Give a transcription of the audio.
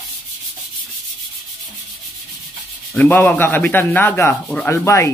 Halimbawa, ang kakabitan Naga or Albay.